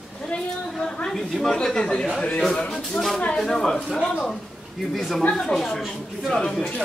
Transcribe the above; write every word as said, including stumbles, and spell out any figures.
Tereyağı hangisi? Bildiğim market ama ya. Bir markette ne varsa girdiği zaman bütün alışverişini Bütün alışverişi.